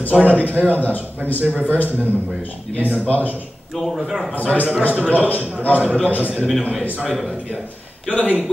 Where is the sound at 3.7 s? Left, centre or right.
Centre.